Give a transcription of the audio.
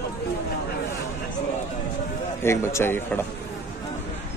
एक बच्चा ये खड़ा।